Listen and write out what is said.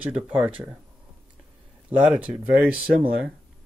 Departure. Latitude, very similar.